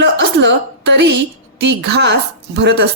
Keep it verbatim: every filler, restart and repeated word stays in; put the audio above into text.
असलं तरी ती घास भरत असते.